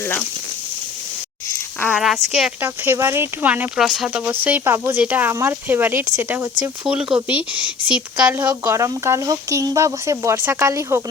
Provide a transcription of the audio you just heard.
আর আজকে একটা ফেভারিট মানে প্রসাদ অবশ্যই পাবো, যেটা আমার ফেভারিট, সেটা হচ্ছে ফুলকপি। শীতকাল হোক, গরমকাল হোক, কিংবা সে বর্ষাকালই হোক।